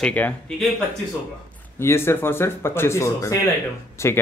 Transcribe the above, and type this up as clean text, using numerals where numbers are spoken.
ठीक है। ठीक है, 2500 का। ये सिर्फ और सिर्फ 2500 रुपये का। Sale item. ठीक है।